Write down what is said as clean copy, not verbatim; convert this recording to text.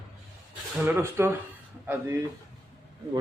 Hello দোস্ত, আজি।